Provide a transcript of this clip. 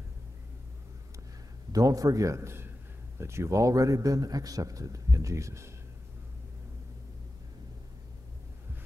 Don't forget that you've already been accepted in Jesus.